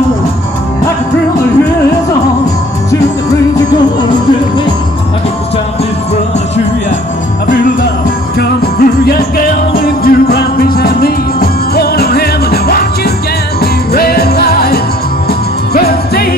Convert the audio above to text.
I can feel the years on to the crazy going with me. I get the time this rush you, yeah. I feel love coming through, yeah, girl, with you right beside me. Oh, no heaven, I want you get me red light. First day.